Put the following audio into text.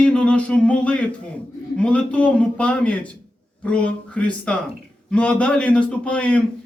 Нашу молитву, молитовну пам'ять про Христа. Ну а далі наступає.